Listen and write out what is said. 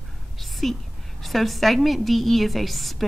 C. So segment DE is a